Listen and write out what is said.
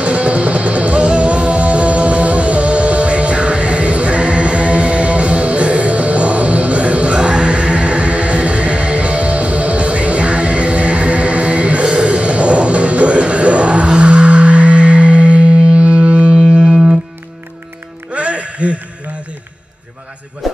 Terima kasih. Terima kasih buat.